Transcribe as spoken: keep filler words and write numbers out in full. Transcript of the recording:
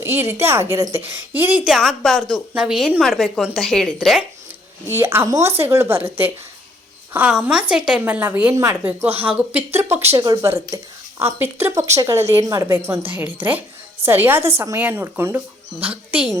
ಈ ರೀತಿ ಆಗಿರುತ್ತೆ. ಈ ರೀತಿ ಆಗಬಾರ್ದು. ನಾವು ಏನು ಮಾಡಬೇಕು ಅಂತ ಹೇಳಿದರೆ, ಈ ಅಮಾವಾಸ್ಯೆಗಳು ಬರುತ್ತೆ, ಆ ಅಮಾವಾಸ್ಯೆ ಟೈಮಲ್ಲಿ ನಾವು ಏನು ಮಾಡಬೇಕು, ಹಾಗೂ ಪಿತೃಪಕ್ಷಗಳು ಬರುತ್ತೆ, ಆ ಪಿತೃಪಕ್ಷಗಳಲ್ಲಿ ಏನು ಮಾಡಬೇಕು ಅಂತ ಹೇಳಿದರೆ, ಸರಿಯಾದ ಸಮಯ ನೋಡಿಕೊಂಡು ಭಕ್ತಿಯಿಂದ.